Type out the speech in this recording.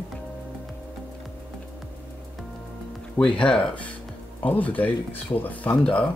We have Oliver Davies for the Thunder.